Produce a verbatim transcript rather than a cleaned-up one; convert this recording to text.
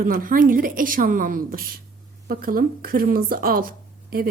Hangileri eş anlamlıdır? Bakalım, kırmızı al. Evet.